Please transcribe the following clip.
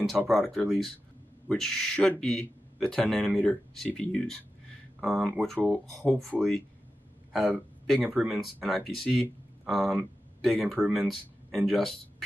Intel product release, which should be the 10 nanometer CPUs, which will hopefully have big improvements in IPC, big improvements in just